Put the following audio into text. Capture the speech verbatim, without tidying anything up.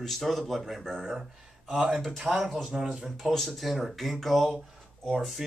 Restore the blood-brain barrier, uh, and botanicals known as vinpocetine or ginkgo or.